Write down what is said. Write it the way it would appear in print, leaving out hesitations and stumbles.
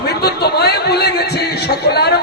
আমি তো তোমায় ভুলে গেছি, সকলার।